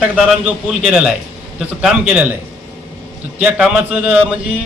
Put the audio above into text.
ठेकेदारानं जो पूल केलेला आहे, त्याचं काम केलेलं आहे, तर त्या कामाचं म्हणजे.